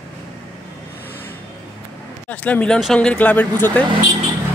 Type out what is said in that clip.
আসলাম মিলন সংঘের ক্লাবের পুজোতে।